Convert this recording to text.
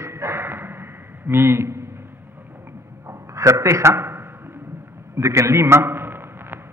Mi certeza de que en Lima.